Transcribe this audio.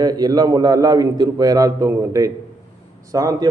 எல்லாம் உள்ள அல்லாஹ்வின் திருப்பெயரால் துவங்குகின்றேன். சாந்தி.